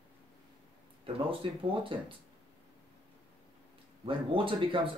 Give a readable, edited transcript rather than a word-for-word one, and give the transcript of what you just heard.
The most important. When water becomes